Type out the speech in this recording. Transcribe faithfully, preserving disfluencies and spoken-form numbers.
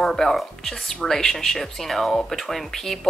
More about just relationships, you know, between people.